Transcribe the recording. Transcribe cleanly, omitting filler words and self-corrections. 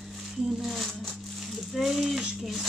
كاين البيج، كاين.